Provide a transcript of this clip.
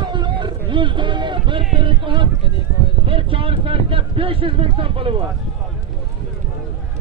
100 dollar, bir tirik ot, bir chorsarka 500 ming so'm puli bor.